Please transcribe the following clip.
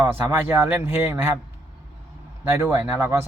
สามารถจะเล่นเพลงนะครับ ได้ด้วยนะเราก็